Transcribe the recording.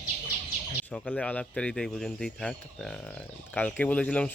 সকালে আলাপচারিতা এই পর্যন্তই থাক। তা কালকে বলেছিলাম।